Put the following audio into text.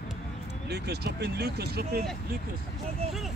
Lucas, drop in, Lucas, drop in, Lucas.